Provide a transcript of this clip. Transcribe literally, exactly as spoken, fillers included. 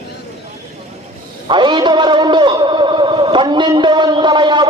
ఐదవ రౌండ్ పన్నెండు వందల యాభై.